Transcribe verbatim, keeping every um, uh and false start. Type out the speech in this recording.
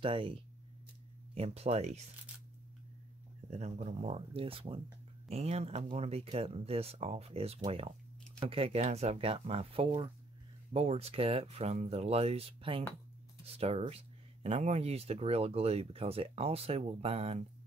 Stay in place. And then I'm gonna mark this one, and I'm gonna be cutting this off as well. Okay guys, I've got my four boards cut from the Lowe's paint stirs, and I'm gonna use the Gorilla Glue because it also will bind.